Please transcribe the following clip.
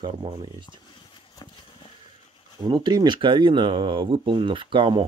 Карманы есть. Внутри мешковина выполнена в камо.